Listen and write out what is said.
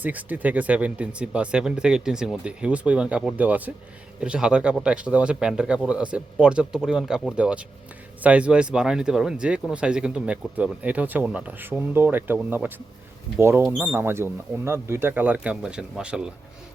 60 থেকে 70 ইঞ্চি বা 70 থেকে 80 ইঞ্চির মধ্যে হিউজ পরিমাণ কাপড় দেওয়া আছে। এটা হচ্ছে হাতার কাপড়টা এক্সট্রা দেওয়া আছে, প্যান্টের কাপড় আছে, পর্যাপ্ত পরিমাণ কাপড় দেওয়া আছে। সাইজ ওয়াইজ বানায় নিতে পারবেন, যে কোনো সাইজে কিন্তু মেক করতে পারবেন। এটা হচ্ছে ওড়নাটা, সুন্দর একটা ওড়না পাচ্ছেন, বড় ওড়না, নামাজি ওড়না। ওড়নার দুইটা কালার কম্বিনেশন মাশাআল্লাহ।